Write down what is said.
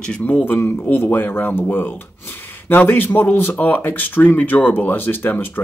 Which is more than all the way around the world. Now, these models are extremely durable, as this demonstrates.